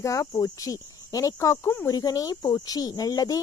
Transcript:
போற்றி. என்னை காக்கும் முருகனே போற்றி. நல்லதே.